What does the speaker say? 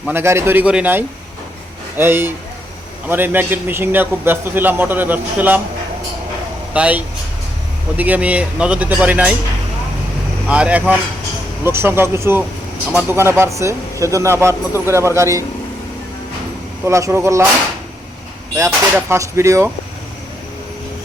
মানে গাড়ি তৈরি করি নাই। এই আমার এই ম্যাগনেট মেশিন নিয়ে খুব ব্যস্ত ছিলাম, মোটরে ব্যস্ত ছিলাম, তাই ওদিকে আমি নজর দিতে পারি নাই। আর এখন লোক সংখ্যা কিছু আমার দোকানে বাড়ছে, সেজন্য আবার নতুন করে আবার গাড়ি তোলা শুরু করলাম। তাই আজকে এটা ফার্স্ট ভিডিও।